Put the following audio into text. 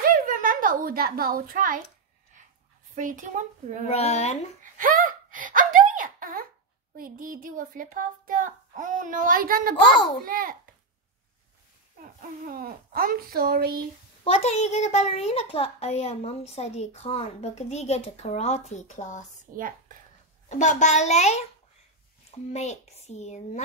I don't remember all that, but I'll try. 3, 2, 1. Run. Huh? I'm doing it. Huh? Wait, do you do a flip after? Oh no, I done a bad flip. I'm sorry. Why don't you go to ballerina class? Oh yeah, Mum said you can't because you go to karate class. Yep. But ballet makes you